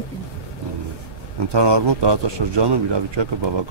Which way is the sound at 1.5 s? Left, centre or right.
Right.